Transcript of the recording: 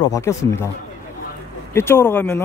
바뀌었습니다. 이쪽으로 가면은.